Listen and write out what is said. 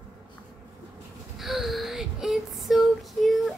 It's so cute.